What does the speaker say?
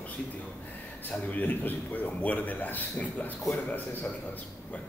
Sitio, sale huyendo si puedo, muerde las cuerdas esas, bueno.